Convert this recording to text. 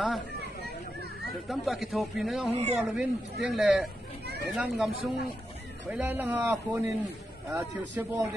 Thil tamtah kithopina jong hung bol uvin, chuteng le, hilang gamsung, hoilai langa konin, thilse bol.